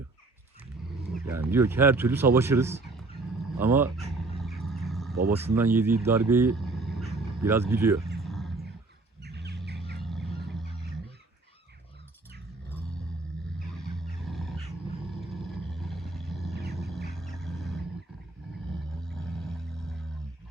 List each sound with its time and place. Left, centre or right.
1.1 s speech: centre
4.4 s a sound: centre
5.1 s speech: right
5.5 s speech: centre
8.2 s wild animals: centre
9.2 s chirp: right
13.9 s roaring cats: centre
15.3 s vehicle: centre
16.7 s music: centre
17.2 s a sound: centre